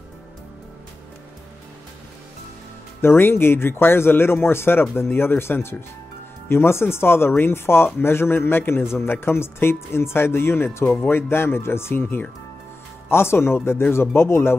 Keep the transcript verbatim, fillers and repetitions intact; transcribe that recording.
The rain gauge requires a little more setup than the other sensors. You must install the rainfall measurement mechanism that comes taped inside the unit to avoid damage as seen here. Also note that there's a bubble level.